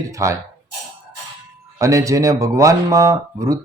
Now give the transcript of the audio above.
થાય અને જેને ભગવાનમાં વૃત્તિ.